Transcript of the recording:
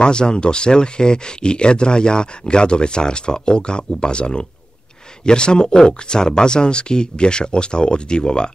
Bazan do Selhe i Edraja, gradove carstva Oga u Bazanu. Jer samo Og, car Bazanski, bješe ostao od divova.